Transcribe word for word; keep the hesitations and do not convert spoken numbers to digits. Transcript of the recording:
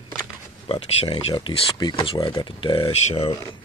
About to change out these speakers where I got the dash out.